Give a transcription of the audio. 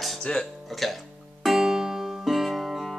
That's it. Okay.